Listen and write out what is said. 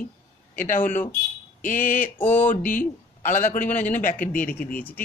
এটা হলো AOD, আলাদা করিব না, জন্য ব্র্যাকেট দিয়ে রেখে দিয়েছি, ঠিক।